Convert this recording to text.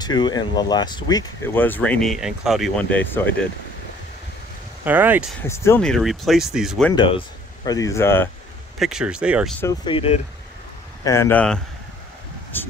Two in the last week. It was rainy and cloudy one day, so I did. All right, I still need to replace these windows, or these pictures. They are so faded and